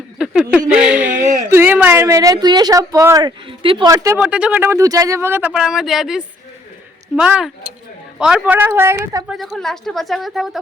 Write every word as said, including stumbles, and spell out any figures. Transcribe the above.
তুই মায়ের মেয়ে রে, তুই সব পড়। তুই পড়তে পড়তে যখন আমার ধুচাই যাবো গা, তারপর আমার দেয়া দিস মা। ওর পড়া হয়ে গেলে তারপরে যখন লাস্টে বাচ্চা থাকবো।